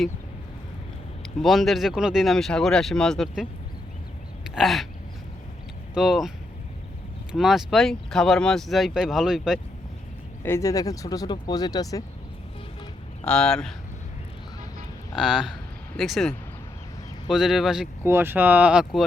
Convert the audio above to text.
বন্ধের যে কোনো দিন আমি সাগরে আসি মাছ ধরতে। তো মাছ পাই, খাবার মাছ যাই পাই ভালোই পাই। এই যে দেখেন ছোট ছোট প্রজেক্ট আছে, আর দেখছেন প্রজেক্টের পাশে কুয়াশা কুয়াশা।